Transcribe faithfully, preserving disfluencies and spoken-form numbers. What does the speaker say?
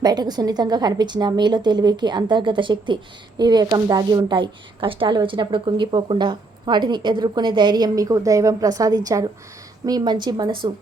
బయటకు సున్నితంగా కనిపించిన మీలో తెలివికి అంతర్గత శక్తి, వివేకం దాగి ఉంటాయి. కష్టాలు వచ్చినప్పుడు కుంగిపోకుండా వాటిని ఎదుర్కొనే ధైర్యం మీకు దైవం ప్రసాదించాడు. మీ మంచి మనసు.